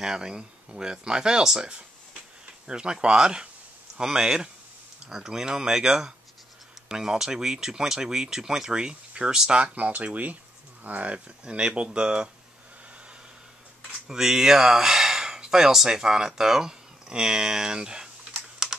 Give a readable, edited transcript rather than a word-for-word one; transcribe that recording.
Having with my failsafe. Here's my quad, homemade, Arduino Mega, running MultiWii 2.3 2.3, pure stock MultiWii. I've enabled the failsafe on it though, and